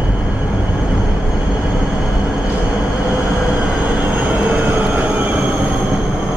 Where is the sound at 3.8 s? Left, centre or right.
Right.